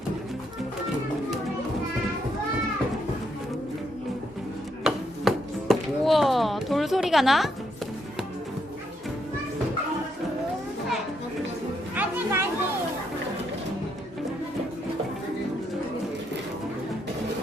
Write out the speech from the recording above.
우와, 돌 소리가 나? 아직 아니에요.